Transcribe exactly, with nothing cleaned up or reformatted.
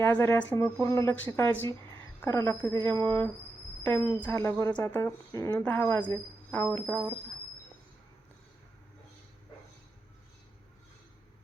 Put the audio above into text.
आजारी असल्यामुळे पूर्ण लक्ष काळजी करावं लागते, त्याच्यामुळं टाईम झाला बरंच. आता दहा वाजले आवरता आवरता.